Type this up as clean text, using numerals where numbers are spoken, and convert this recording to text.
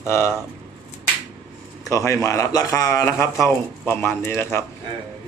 เขาให้มานะครับราคานะครับ เท่าประมาณนี้นะครับ เออ